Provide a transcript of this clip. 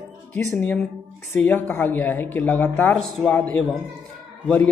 किस नियम से यह कहा गया है कि लगातार स्वाद एवं?